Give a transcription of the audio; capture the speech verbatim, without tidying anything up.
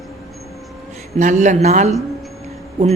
நல்ல நாள். உன்.